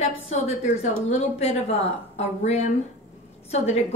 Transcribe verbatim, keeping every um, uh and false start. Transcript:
Up so that there's a little bit of a, a rim so that it